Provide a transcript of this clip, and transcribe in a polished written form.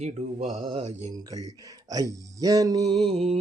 இடுவாயெங்கள் ஐயனே.